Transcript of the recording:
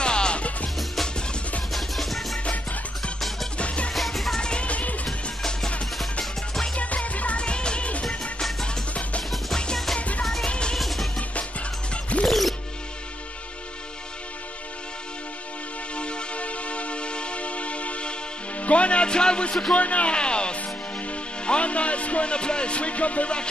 Going out time with the corner house. All night in the place. We come to rock.